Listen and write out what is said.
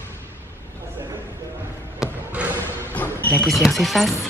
La poussière s'efface.